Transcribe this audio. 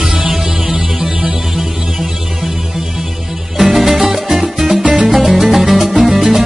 (no speech)